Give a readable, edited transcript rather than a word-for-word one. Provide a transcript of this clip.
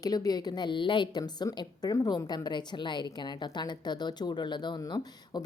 ഉപയോഗിക്കുന്ന എല്ലാ ഐറ്റംസും എപ്പോഴും റൂം ടെമ്പറേച്ചറിലായിരിക്കണം കേട്ടോ. തണുത്തതോ ചൂടുള്ളതോ ഒന്നും.